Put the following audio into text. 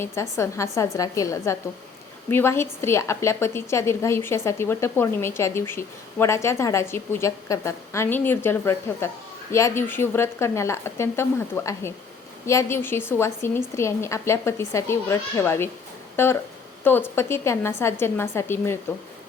चा सण हा साजरा केला जातो. विवाहित स्त्रिया आपल्या पतीच्या दीर्घायुष्यासाठी वटपौर्णिमेच्या दिवशी वडाच्या झाडाची पूजा करतात आणि निर्जल व्रत ठेवतात. या दिवशी व्रत करण्याला अत्यंत महत्त्व आहे. या दिवशी सुवासिनी स्त्रियांनी आपल्या पतीसाठी व्रत ठेवावे, तर तोच पती त्यांना 7 जन्मासाठी मिळतो.